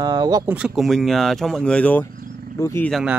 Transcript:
Góp công sức của mình cho mọi người rồi. Đôi khi rằng là.